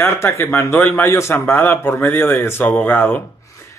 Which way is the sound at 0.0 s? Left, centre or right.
Left.